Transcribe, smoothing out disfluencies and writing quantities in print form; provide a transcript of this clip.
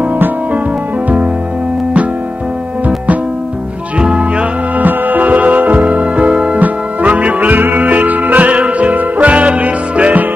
Virginia, from your Blue Ridge Mountains proudly stand.